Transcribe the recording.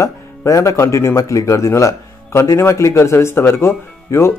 र यहाँनिर कन्टिन्यूमा क्लिक गरिदिनु होला। कन्टिन्यूमा क्लिक गरिसकेपछि तपाईहरुको यो।